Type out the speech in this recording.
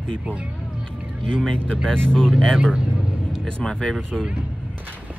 People, you make the best food ever. It's my favorite food.